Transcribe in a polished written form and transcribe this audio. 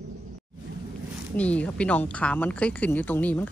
นี่ค่ะพี่น้องขา มันเคยขึ้นอยู่ตรงนี้ มัน